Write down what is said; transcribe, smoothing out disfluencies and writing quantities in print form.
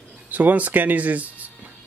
So once scan is